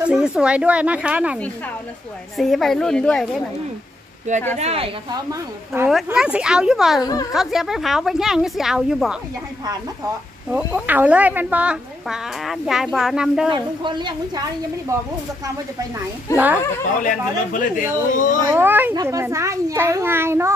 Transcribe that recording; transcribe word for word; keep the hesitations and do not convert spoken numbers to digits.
สีสวยด้วยนะคะนั่น สีขาวนะสวยนะ สีวัยรุ่นด้วยด้วยนั่น เผื่อจะได้กับเขามั่ง เออยังสิเอาอยู่บ่เขาเสียไปเผาไปแห้งยังสิเอาอยู่บ่ อย่าให้ผ่านมาเถอะ โอ้เอาเลยแมันบ่ป้ายายบ่นำเด้อ ลุงพลเรียกเมื่อเช้านี้ยังไม่ได้บอกลุงสักคำว่าจะไปไหน เหรอ เขาแลนขึ้นรถเพิ่นเลยเด้โอ้ โอ้ย นับภาษาอีหยัง ใจง่ายเนาะ